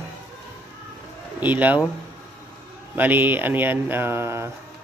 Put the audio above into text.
Ilaw. Bali, ano yan,